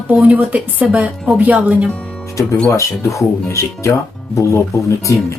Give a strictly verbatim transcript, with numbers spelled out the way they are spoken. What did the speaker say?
Наповнювати себе об'явленням. Щоби ваше духовне життя було повноцінним.